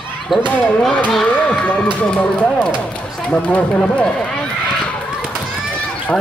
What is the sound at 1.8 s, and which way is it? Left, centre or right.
Speech, left.